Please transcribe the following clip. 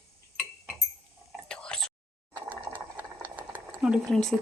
ನೋಡಿ ಫ್ರೆಂಡ್ಸ್.